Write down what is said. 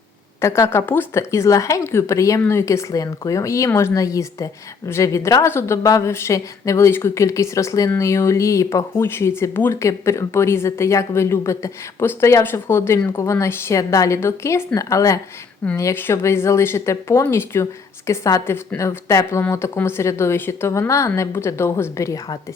Така капуста із легенькою приємною кислинкою. Її можна їсти вже відразу, додавши невеличку кількість рослинної олії, пахучої цибульки порізати, як ви любите. Постоявши в холодильнику, вона ще далі докисне, але якщо ви залишите повністю скисати в теплому такому середовищі, то вона не буде довго зберігатися.